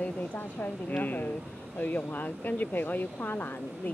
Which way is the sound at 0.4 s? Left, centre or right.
Left.